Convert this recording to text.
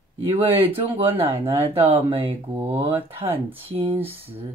一位中国奶奶到美国探亲时，